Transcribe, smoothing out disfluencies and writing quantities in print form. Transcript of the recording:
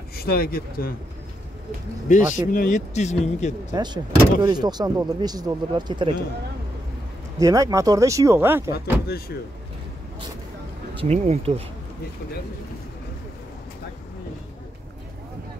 Uchta ketdi. 5 million 700 ming ketdi. Ha, shu. 490 dollar, 500 dollarlar ketar ekan. Demak, motorda ishi yo'q, ha aka? Motorda ishi yo'q. 2014.